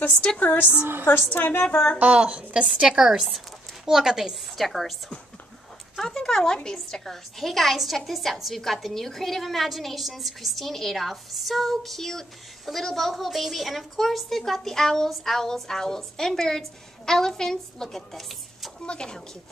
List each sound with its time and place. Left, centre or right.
0.4 s speech: left
2.0 s a woman's voice: right
2.9 s speech: centre
4.6 s a woman's voice: centre
5.9 s a woman's voice: centre
18.9 s a woman's voice: centre